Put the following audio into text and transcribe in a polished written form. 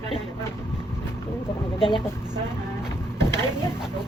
Tingnan ko kung magagaya ko. Sana. Kaya niya.